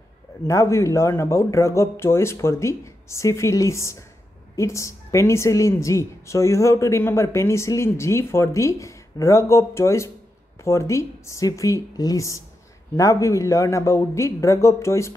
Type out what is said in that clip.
Now we will learn about drug of choice for the syphilis. It's penicillin G. So you have to remember penicillin G for the drug of choice for the syphilis. Now we will learn about the drug of choice.